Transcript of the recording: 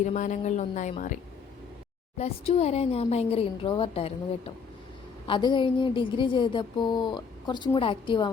തീരുമാനങ്ങളിലൊന്നായി മാറി. +2 വരെ ഞാൻ ഭയങ്കര ഇൻട്രോവേർട്ടായിരുന്നു കേട്ടോ. അത് കഴിഞ്ഞ് ഡിഗ്രി ചെയ്തപ്പോൾ കുറച്ചും കൂടെ ആക്റ്റീവ്.